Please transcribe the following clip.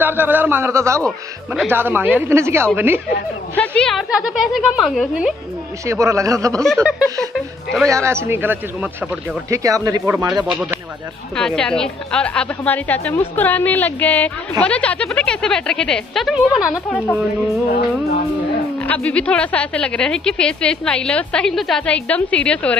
4-4 हजार मांग रहा था साहब वो, मैंने ज्यादा मांगे यार, इतने से क्या होगा। नहीं सच्ची यार चाचा पैसे कम मांगे उसने। नहीं इसी बुरा लग रहा था बस। चलो यार ऐसी नहीं गलत चीज को मत सपोर्ट किया करो, ठीक है। आपने रिपोर्ट मार दिया, बहुत बहुत धन्यवाद यार। हाँ चैनल। और अब हमारे चाचा मुस्कुराने लग गए। वरना चाचा पता कैसे बैठ रखे थे, चाचा मुंह बनाना थोड़ा सा, अभी भी थोड़ा सा ऐसे लग रहा है कि फेस वेस स्माइल है। उस टाइम तो चाचा एकदम सीरियस हो।